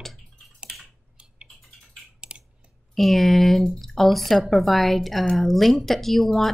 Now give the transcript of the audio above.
And also provide a link that you want.